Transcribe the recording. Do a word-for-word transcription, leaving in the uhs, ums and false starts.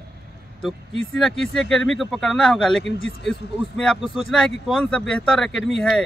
तो किसी ना किसी एकेडमी को पकड़ना होगा, लेकिन जिस उसमें आपको सोचना है कि कौन सा बेहतर एकेडमी है।